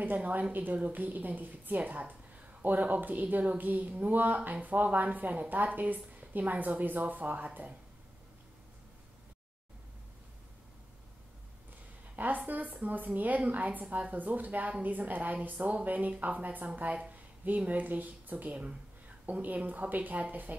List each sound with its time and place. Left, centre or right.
0.0 s a woman's voice: right
12.2 s a woman's voice: right